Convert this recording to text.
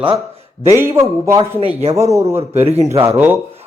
தெய்வ உபாசனை எவர் ஒருவர் பெறுகின்றாரோ